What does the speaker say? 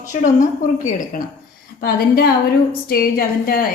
കുറച്ചുകൂടെ ഒന്ന് കുറുക്കിയെടുക്കണം. അപ്പം അതിന്റെ ആ ഒരു സ്റ്റേജ്, അതിന്റെ